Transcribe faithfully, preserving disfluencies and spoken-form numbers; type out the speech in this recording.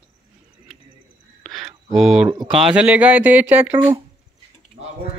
और कहाँ से ले गए थे इस ट्रैक्टर को?